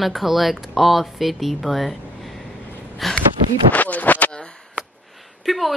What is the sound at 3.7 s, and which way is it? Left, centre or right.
Speech, left.